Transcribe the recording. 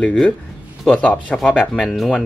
รือตรวจสอบเฉพาะแบบ manual.